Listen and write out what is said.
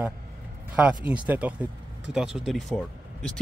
have instead of the 2034.